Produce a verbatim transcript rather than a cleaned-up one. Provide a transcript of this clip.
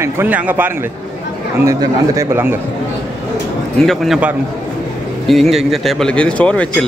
கொஞ்சம் அங்கே பாருங்களேன், அந்த அந்த டேபிள் அங்கே இங்கே கொஞ்சம் பாருங்க. இங்கே இந்த டேபிளுக்கு இது சோறு வச்சு.